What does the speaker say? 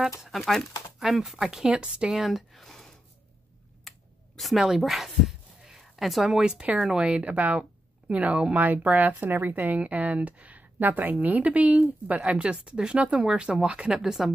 I can't stand smelly breath. And so I'm always paranoid about, you know, my breath and everything. And not that I need to be, but I'm just, there's nothing worse than walking up to somebody.